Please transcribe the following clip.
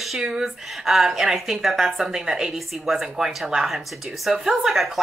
Issues. And I think that that's something that ABC wasn't going to allow him to do. So it feels like a